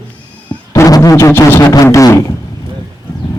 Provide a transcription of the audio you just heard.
తిరుపతి నుంచి వచ్చేసినటువంటి.